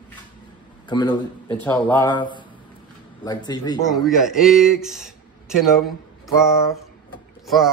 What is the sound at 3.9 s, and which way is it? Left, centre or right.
A man's voice, centre.